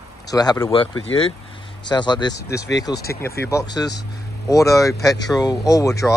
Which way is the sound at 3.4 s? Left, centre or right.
Centre.